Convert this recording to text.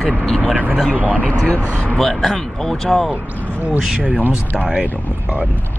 Could eat whatever you wanted to, but oh, watch out. Oh shit, we almost died. Oh my god.